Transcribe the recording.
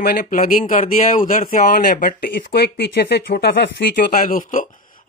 मैंने प्लगिंग कर दिया है, उधर से ऑन है, बट इसको एक पीछे से छोटा सा स्विच होता है दोस्तों।